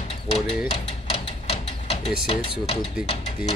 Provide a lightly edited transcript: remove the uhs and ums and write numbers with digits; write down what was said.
করে এসে চতুর্দিক দিয়ে।